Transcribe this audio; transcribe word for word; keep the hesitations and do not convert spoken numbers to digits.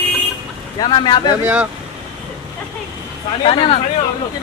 या मैम यहाँ पे। मैम यहाँ। सानिया मैम।